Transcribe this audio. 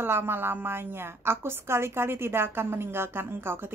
Selama-lamanya. Aku sekali-kali tidak akan meninggalkan engkau.